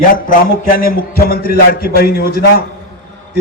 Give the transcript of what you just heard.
यात प्रामुख्याने मुख्यमंत्री लाडकी बहीण योजना.